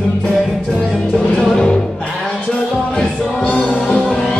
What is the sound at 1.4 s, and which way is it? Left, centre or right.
Music, centre.